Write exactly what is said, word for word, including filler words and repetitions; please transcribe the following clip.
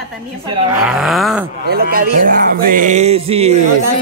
Ah, es lo que había. La Bessie.